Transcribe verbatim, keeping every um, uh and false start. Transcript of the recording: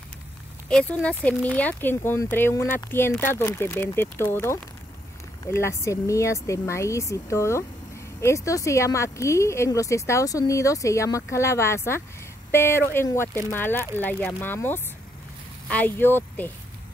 Es una semilla que encontré en una tienda donde vende todo, las semillas de maíz y todo. Esto se llama aquí en los Estados Unidos, se llama calabaza, pero en Guatemala la llamamos ayote.